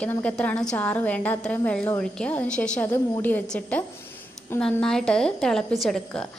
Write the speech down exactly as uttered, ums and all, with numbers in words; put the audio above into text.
നമുക്ക് എത്രയാണോ ചാറ് വേണ്ട അത്രയും വെള്ളം ഒഴിക്കുക. അതിനുശേഷം അത് മൂടി വെച്ചിട്ട് നന്നായിട്ട് തിളപ്പിച്ചെടുക്കുക.